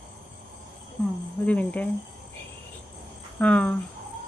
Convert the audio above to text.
ഒരു മിനിറ്റ്. ആ.